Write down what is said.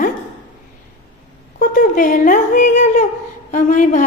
কত বেলা হয়ে গেল, আমায়।